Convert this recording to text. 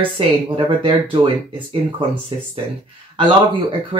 Saying, whatever they're doing is inconsistent. A lot of you are